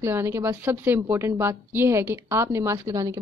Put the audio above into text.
लगाने के बाद सबसे इम्पोर्टेंट बात यह है कि आपने मास्क लगाने के।